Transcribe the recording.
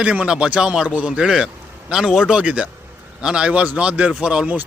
ನಿಮ್ಮನ್ನು ಬಚಾವ್ ಮಾಡ್ಬೋದು ಅಂತೇಳಿ ನಾನು ಹೊರಟೋಗಿದ್ದೆ. ನಾನು I was not there for almost.